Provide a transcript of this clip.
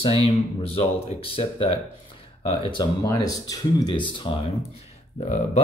Same result, except that it's a -2 this time. But